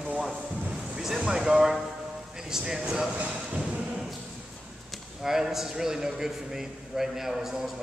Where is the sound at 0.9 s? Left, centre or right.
Centre.